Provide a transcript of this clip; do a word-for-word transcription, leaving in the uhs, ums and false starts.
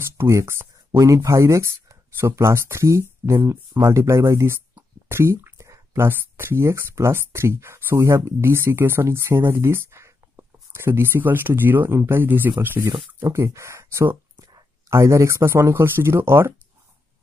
Two x. We need five x, so plus three, then multiply by this three, plus three x plus three. So we have this equation is same as this. So this equals to zero implies this equals to zero. Okay, so either x plus one equals to zero or.